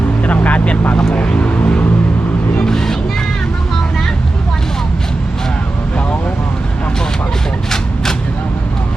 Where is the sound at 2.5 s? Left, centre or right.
Centre.